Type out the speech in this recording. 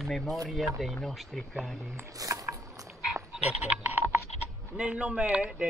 Memoria dei nostri cari fratelli. Nel nome del